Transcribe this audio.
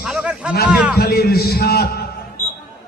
নাপিতখালীর 7।